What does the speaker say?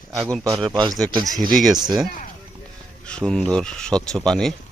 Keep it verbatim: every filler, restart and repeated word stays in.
আগুন পাহাড়ের পাশ দিয়ে একটা ঝিরি গেছে, সুন্দর স্বচ্ছ পানি।